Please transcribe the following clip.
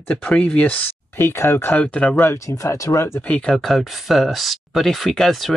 the previous Pico code that I wrote. In fact, I wrote the Pico code first. But if we go through